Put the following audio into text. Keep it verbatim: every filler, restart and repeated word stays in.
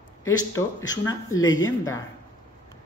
Esto es una leyenda.